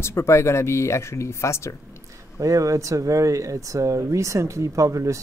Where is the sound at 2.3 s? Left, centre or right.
Right.